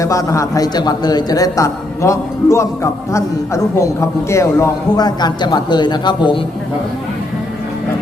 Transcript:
บ้านมหาไทยจังหวัดเลย จะได้ตัดเงาะร่วมกับท่านอนุพงศ์คำภูแก้วรองผู้ว่าการจังหวัดเลยนะครับผม